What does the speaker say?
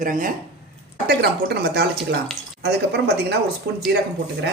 பட்டை கிராம் போட்டு நம்ம தாளிச்சிக்கலாம். அதுக்கப்புறம் பார்த்திங்கன்னா ஒரு ஸ்பூன் ஜீரகம் போட்டுக்கிறேன்.